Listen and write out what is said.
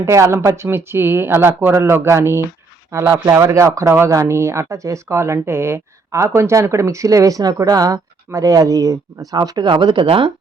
అంటే అల్లం పచ్చిమిర్చి అలా కూరల్లో కానీ అలా ఫ్లేవర్గా ఒక్క రవ్వ కానీ అట్లా చేసుకోవాలంటే ఆ కొంచాన్ని కూడా మిక్సీలో వేసినా కూడా మరి అది సాఫ్ట్గా అవ్వదు కదా.